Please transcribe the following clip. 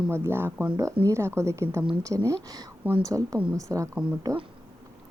ಮೊದಲೇ ಹಾಕ್ಕೊಂಡು, ನೀರು ಹಾಕೋದಕ್ಕಿಂತ ಮುಂಚೆಯೇ ಒಂದು ಸ್ವಲ್ಪ ಮೊಸರು ಹಾಕ್ಕೊಂಬಿಟ್ಟು.